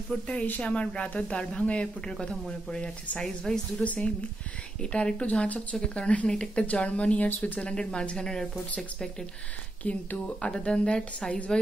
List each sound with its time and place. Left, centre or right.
0.1 s a woman's voice: left
3.8 s a woman's voice: left
7.2 s speech: left
7.6 s speech: centre
9.8 s a woman's voice: left